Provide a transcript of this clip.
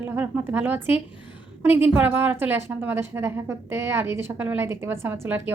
আল্লাহর রহমতে ভালো আছি। অনেকদিন পর আবার চলে আসলাম তোমাদের সাথে দেখা করতে। আর এই যে সকালবেলায় দেখতে পাচ্ছ আমার চুলার কি।